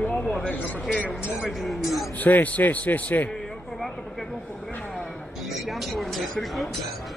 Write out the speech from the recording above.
Nuovo adesso perché è un nome di... Sì. E ho trovato perché avevo un problema all'impianto elettrico.